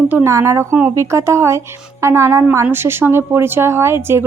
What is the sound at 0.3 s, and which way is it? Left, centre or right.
A woman's voice, right.